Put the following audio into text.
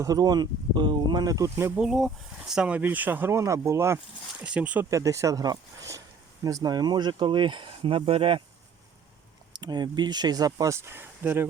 Грон у мене тут не було. Сама більша грона була 750 грам. Не знаю, може, коли набере більший запас деревини.